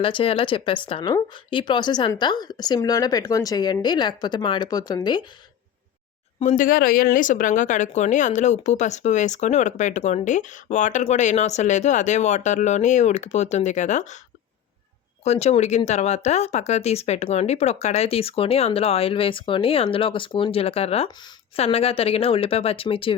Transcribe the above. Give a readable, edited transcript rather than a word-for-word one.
ఎలా చేయాలో చెప్పేస్తాను. ఈ ప్రాసెస్ అంతా సిమ్లోనే పెట్టుకొని చేయండి, లేకపోతే మాడిపోతుంది. ముందుగా రొయ్యల్ని శుభ్రంగా కడుక్కొని అందులో ఉప్పు పసుపు వేసుకొని ఉడకపెట్టుకోండి. వాటర్ కూడా ఏం అవసరం లేదు, అదే వాటర్లోని ఉడికిపోతుంది కదా. కొంచెం ఉడికిన తర్వాత పక్కకు తీసి పెట్టుకోండి. ఇప్పుడు ఒక కడాయి తీసుకొని అందులో ఆయిల్ వేసుకొని అందులో ఒక స్పూన్ జీలకర్ర, సన్నగా తరిగిన ఉల్లిపాయ పచ్చిమిర్చి.